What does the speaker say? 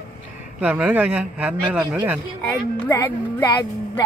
Làm nữa coi nha, Hạnh nữa, làm nữa Hạnh.